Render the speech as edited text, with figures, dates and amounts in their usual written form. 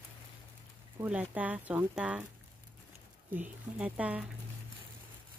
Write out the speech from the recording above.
ผู้ละตา สองตา นี่ ผู้ละตา